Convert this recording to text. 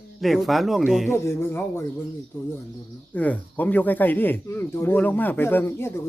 เลขฝาโลงนี่ ตัวที่เบิ่งเฮาบ่ได้เบิ่งอีกตัวอยู่อันโดนเนาะ เออ ผมอยู่ใกล้ๆ ดิ ตัว หมู่ลงมาไปเบิ่ง เนี่ยตัว